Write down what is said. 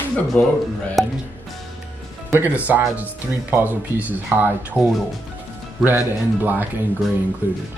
The boat red. Look at the sides, it's 3 puzzle pieces high total. Red and black and gray included.